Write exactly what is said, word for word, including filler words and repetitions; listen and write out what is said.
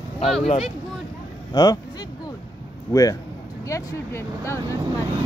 Wow, is it good? Huh? Is it good Where? To get children without not married?